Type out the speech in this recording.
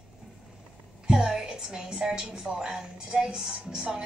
Hello, it's me, Sara Jean 4, and today's song